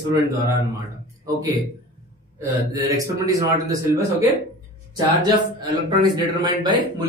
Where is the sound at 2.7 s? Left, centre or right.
Centre.